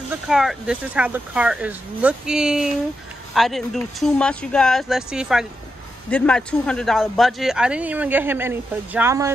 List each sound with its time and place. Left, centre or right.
0.1 s speech: centre